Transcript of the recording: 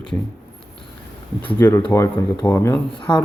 이렇게 두 개를 더할 거니까 더하면 4.